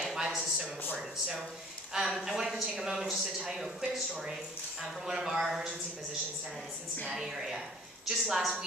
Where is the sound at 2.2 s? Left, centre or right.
Centre.